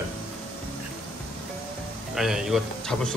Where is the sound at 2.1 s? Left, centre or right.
Centre.